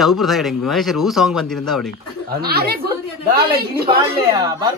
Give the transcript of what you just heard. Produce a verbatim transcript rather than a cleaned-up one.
ಅವು ಸೈಡ್ ಮಹೇಶ್ವರ ಹೂ ಸಾಂಗ್ ಬಂದಿರಿಂದ ಅವಳಿಗೆ. ದಾಲ ಗಿಣಿ ಪಾಡ್ಲೆಯಾ.